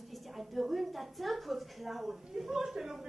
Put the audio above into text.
Ist ja ein berühmter Zirkusclown. Die Vorstellung.